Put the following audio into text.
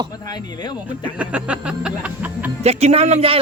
มาทายหนีแล้วมองมันจัง อยากกินน้ำลำไย